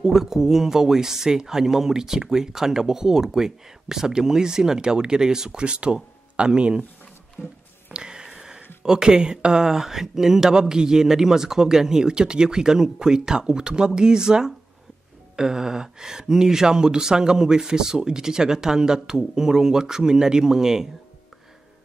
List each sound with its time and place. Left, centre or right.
0.0 s speech: centre
7.4 s speech: centre
7.9 s a sound: centre
8.8 s speech: centre